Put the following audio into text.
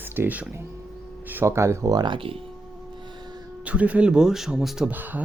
স্টেশনে সকাল হওয়ার আগেই ছুটে ফেলবো সমস্ত ভার।